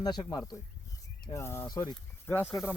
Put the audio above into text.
तणनाशक मारतोय, sorry, grass cutter.